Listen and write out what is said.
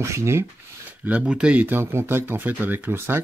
Confiné. La bouteille était en contact en fait avec le sac.